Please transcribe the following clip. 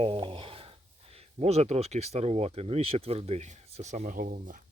Може, трошки й старувати, але він ще твердий. Це саме головне.